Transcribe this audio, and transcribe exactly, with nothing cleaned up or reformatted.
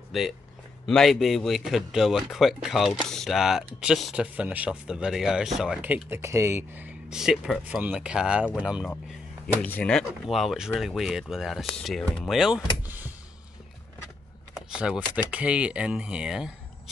That maybe we could do a quick cold start just to finish off the video, so I keep the key separate from the car when I'm not using it. Wow, it's really weird without a steering wheel. So with the key in here,